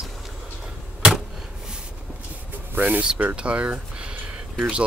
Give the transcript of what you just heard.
Brand new spare tire. Here's all.